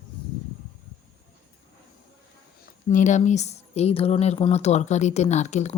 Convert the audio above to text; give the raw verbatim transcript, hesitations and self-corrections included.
নিরামিষ এই ধরনের কোনো তরকারিতে নারকেল।